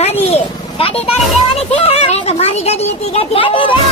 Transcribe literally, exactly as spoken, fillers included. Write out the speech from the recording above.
મારી ગાડી તારે દેવાની છે. મારી ગાડી હતી, ગાડી. ગાડી.